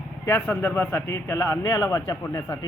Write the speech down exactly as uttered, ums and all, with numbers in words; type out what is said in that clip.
त्या संदर्भासाठी त्याला अन्यायाला वाचा फोडण्यासाठी.